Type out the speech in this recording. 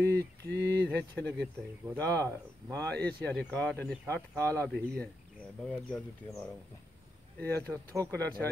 چیز ہچ نہ گتے۔ گدا ما ایشیا ریکارڈ نی 60 سالہ بھی ہے۔ بغیر جا جتی ہمارا۔ اے تو تھوک۔